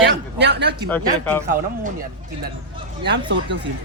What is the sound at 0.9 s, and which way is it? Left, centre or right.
Speech, centre.